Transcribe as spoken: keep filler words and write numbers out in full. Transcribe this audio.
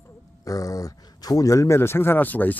어, 좋은 열매를 생산할 수가 있.